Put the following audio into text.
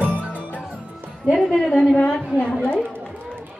धेरै धेरै धन्यवाद यहाँहरूलाई।